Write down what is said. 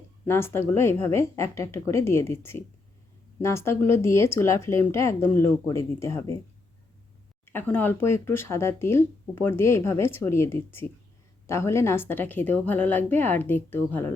নাস্তাগুলো এইভাবে একটা একটা করে দিয়ে দিচ্ছি। নাস্তাগুলো দিয়ে চুলার ফ্লেমটা একদম লো করে দিতে হবে। এখন অল্প একটু সাদা তিল উপর দিয়ে এইভাবে ছড়িয়ে দিচ্ছি, তাহলে নাস্তাটা খেতেও ভালো লাগবে আর দেখতেও ভালো লাগবে।